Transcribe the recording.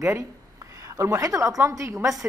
جاري. المحيط الأطلنطي يمثل.